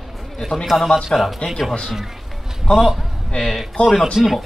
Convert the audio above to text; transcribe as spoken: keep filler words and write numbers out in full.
富加の町から元気を発信。この、えー、神戸の地にも。